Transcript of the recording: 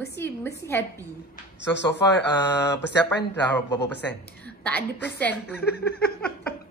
Mesti mesti happy. So far persiapan dah berapa persen? Tak ada persen pun.